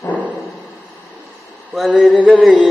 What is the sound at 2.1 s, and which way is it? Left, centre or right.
Carnatic music, centre.